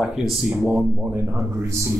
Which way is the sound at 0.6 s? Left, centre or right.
Right.